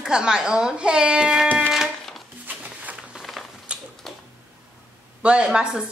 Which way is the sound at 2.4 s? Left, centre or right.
Centre.